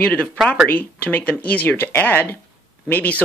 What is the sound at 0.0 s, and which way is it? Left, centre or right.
Speech, left.